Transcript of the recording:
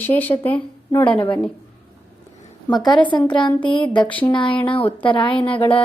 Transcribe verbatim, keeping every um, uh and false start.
ವಿಶೇಷತೆ ನೋಡೋಣ ಬನ್ನಿ. ಮಕರ ಸಂಕ್ರಾಂತಿ ದಕ್ಷಿಣಾಯಣ ಉತ್ತರಾಯಣಗಳ.